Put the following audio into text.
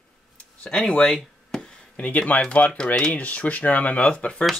So anyway, I'm going to get my vodka ready and just swish it around my mouth. But first